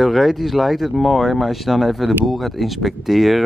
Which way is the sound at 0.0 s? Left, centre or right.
Centre.